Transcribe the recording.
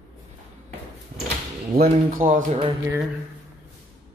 Linen closet right here.